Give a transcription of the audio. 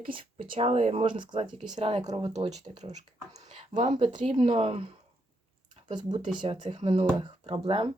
Якісь почали, можна сказати, якісь рани кровоточити трошки. Вам потрібно позбутися цих минулих проблем.